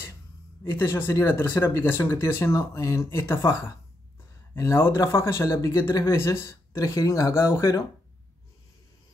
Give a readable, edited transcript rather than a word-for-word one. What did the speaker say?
Esta ya sería la tercera aplicación que estoy haciendo en esta faja. En la otra faja ya le apliqué tres veces, tres jeringas a cada agujero.